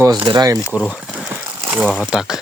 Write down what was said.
Здираємо кору. О, отак.